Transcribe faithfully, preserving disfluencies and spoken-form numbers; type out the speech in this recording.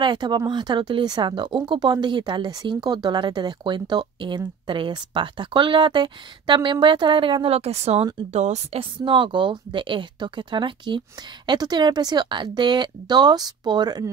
Para esta vamos a estar utilizando un cupón digital de cinco dólares de descuento en tres pastas Colgate. También voy a estar agregando lo que son dos Snuggle de estos que están aquí. Estos tienen el precio de dos por